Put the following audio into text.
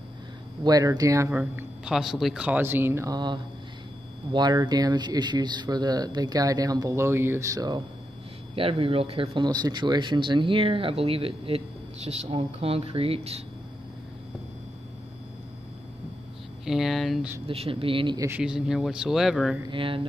wet or damp, or possibly causing water damage issues for the guy down below you. So you gotta be real careful in those situations. And here, I believe it's just on concrete, and there shouldn't be any issues in here whatsoever. And